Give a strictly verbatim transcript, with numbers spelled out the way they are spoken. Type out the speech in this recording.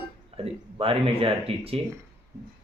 అది భారీ మెజారిటీ ఇచ్చి.